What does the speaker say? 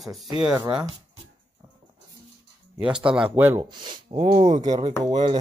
Se cierra. Y hasta la huelo. Uy, qué rico huele.